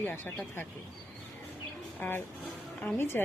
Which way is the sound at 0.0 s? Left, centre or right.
Left.